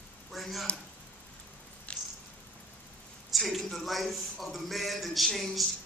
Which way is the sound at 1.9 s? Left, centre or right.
Left.